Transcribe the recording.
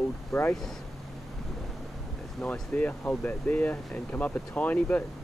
Brace. That's nice there. Hold that there and come up a tiny bit.